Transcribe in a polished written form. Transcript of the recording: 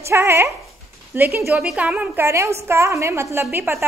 अच्छा है, लेकिन जो भी काम हम करें उसका हमें मतलब भी पता।